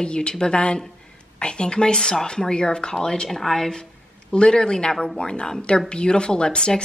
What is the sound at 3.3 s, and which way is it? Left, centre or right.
Speech, centre.